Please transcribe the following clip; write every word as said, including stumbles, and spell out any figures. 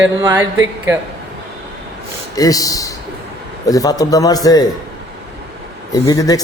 মায়ের দেখা। ইস, ওই যে পাথর দা মারছে, এই ভিডিও।